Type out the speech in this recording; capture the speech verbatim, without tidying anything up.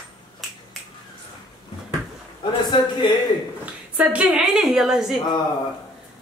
أنا ساد ليه عيني. ساد ليه عينيه، يلا زيد. آه.